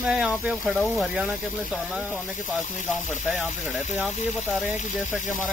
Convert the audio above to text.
मैं यहाँ पे अब खड़ा हूँ हरियाणा के अपने सोहना के पास में गांव पड़ता है, यहाँ पे खड़ा है। तो यहाँ पे ये बता रहे हैं कि जैसा कि हमारा